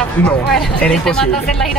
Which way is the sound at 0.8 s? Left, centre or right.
Centre.